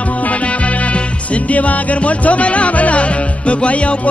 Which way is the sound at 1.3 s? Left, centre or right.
Left.